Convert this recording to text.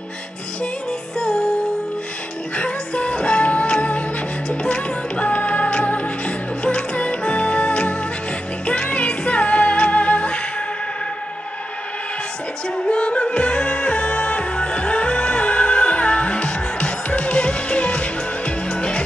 자신 있어. Cross the line 똑바로 봐. 너와 닮은 내가 있어. 살짝 넘어 낯선 느낌.